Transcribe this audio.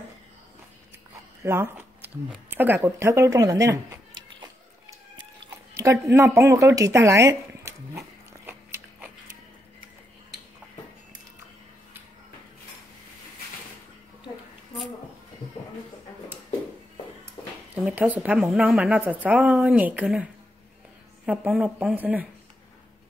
Los, koj kam kuv thawb koj lub rooj tom ntej no. Koj noj poob rau koj lub ris tag lawm. Tus me thaub xu phab moov noj mas noj txom txom nyem kawg na. Noj poob noj poob xwb na.